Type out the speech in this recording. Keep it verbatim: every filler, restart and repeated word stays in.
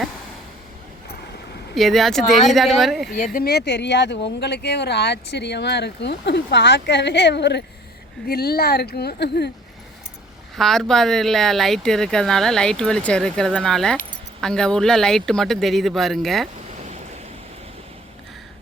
எதாச்சும் தெரியுதான்னு பாரு. எதுவுமே தெரியாது. உங்களுக்கே ஒரு ஆச்சரியமா இருக்கும், பார்க்கவே ஒரு தில்லா இருக்கும். ஹார்பரில் லைட் இருக்கிறதுனால, லைட் வெளிச்சம் இருக்கிறதுனால அங்கே உள்ள லைட்டு மட்டும் தெரியுது பாருங்க.